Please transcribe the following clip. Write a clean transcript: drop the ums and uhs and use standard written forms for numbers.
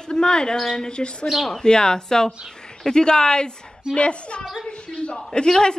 The mud and it just slid off. Yeah, so if you guys missed,